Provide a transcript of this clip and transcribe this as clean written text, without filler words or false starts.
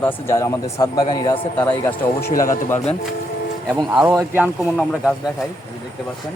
আছে, যারা আমাদের ছাদ বাগানিরা আছে তারা এই গাছটা অবশ্যই লাগাতে পারবেন। এবং আরও একটি আনকমন আমরা গাছ দেখাই, এই দেখতে পাচ্ছেন।